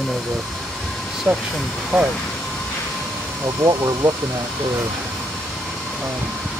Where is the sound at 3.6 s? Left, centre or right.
Right.